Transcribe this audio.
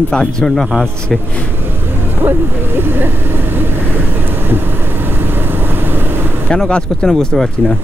তার জন্য হাসছে। কেন কাজ করছে না বুঝতে পারছি না।